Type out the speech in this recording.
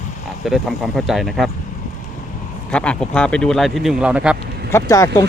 อาจจะได้ทำความเข้าใจนะครับ ครับอ่ะผมพาไปดูลายที่ดินของเรานะครับ ครับจากตรง